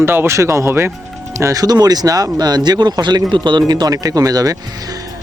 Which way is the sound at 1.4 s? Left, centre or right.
Right.